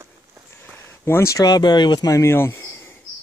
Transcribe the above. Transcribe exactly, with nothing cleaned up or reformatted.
One strawberry with my meal.